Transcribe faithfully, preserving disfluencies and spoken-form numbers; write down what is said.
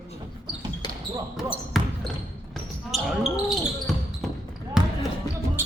돌아, 돌아. 아이고.